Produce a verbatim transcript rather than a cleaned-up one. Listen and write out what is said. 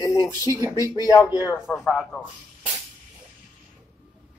And if she can beat me, I'll get her for five dollars.